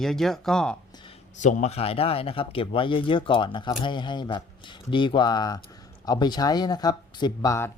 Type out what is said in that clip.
เยอะๆก็ ส่งมาขายได้นะครับ เก็บไว้เยอะๆก่อนนะครับ ให้แบบดีกว่าเอาไปใช้นะครับ 10 บาท